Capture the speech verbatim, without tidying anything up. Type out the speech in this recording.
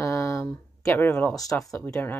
Um, get rid of a lot of stuff that we don't